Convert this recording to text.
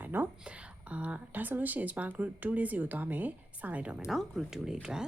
နော်အာဒါဆိုလို့ရှိရင်ကျွန်မ group 2လေးဆီကိုသွားမယ်စလိုက်တော့မယ်နော် group 2လေးအတွက်။